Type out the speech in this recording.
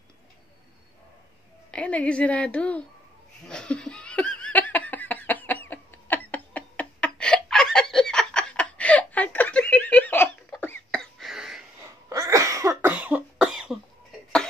Ay, nagisirado. Ako.